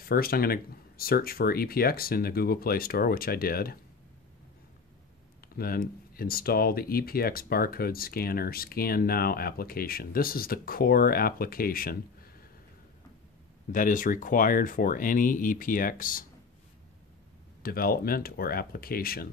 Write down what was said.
First, I'm going to search for EPX in the Google Play Store, which I did. Then install the EPX Barcode Scanner ScanNow application. This is the core application that is required for any EPX development or application.